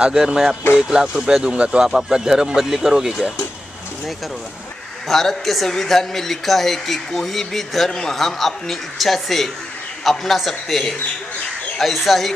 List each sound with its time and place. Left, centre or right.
0.1 s speech: centre
5.0 s speech: centre